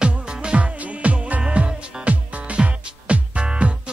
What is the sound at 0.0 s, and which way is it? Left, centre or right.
Music, centre.